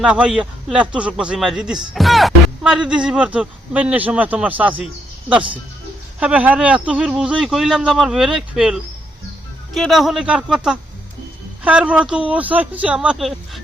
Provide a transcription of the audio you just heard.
না পাইয়া ল্যাপ তোষক পাশে মারি দিছি, মারি দিছি। পর তো বেন্যের সময় তোমার চাষি ধরছে। হ্যাঁ হ্যাঁ রে, এত ফির বুঝেই কইলাম যে আমার ব্রেক ফেল, কেডা হনে কার কথা। হ্যাঁ পর তো ও চাইছে আমার।